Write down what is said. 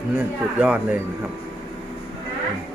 เนี่ยสุดยอดเลยนะครับ